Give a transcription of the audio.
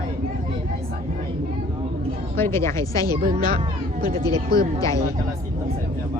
ให้ใส่ให้ เพิ่นก็อยากให้ใส่ให้เบิ่งเนาะเพิ่นก็สิได้ปลื้มใจ กาฬสินธุ์ต้องใส่แพรวา